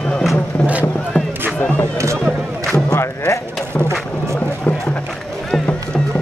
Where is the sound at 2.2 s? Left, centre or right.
Centre.